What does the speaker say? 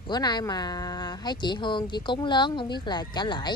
Bữa nay mà thấy chị Hương chị cúng lớn không biết là trả lễ.